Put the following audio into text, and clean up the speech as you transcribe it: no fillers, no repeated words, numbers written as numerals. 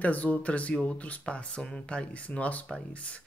Muitas outras e outros passam no país, no nosso país.